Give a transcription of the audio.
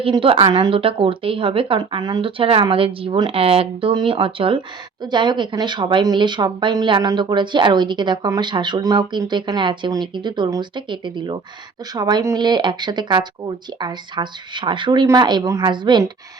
কিন্তু আনন্দটা করতেই হবে, কারণ আনন্দ ছাড়া আমাদের জীবন একদমই অচল। তো যাই হোক, এখানে সবাই মিলে আনন্দ করেছি। আর ওইদিকে দেখো আমার শাশুড়ি মাও কিন্তু এখানে আছে, উনি কিন্তু তরমুজটা কেটে দিল। তো সবাই মিলে একসাথে কাজ করছি। আর শাশুড়ি মা এবং হাজব্যান্ড।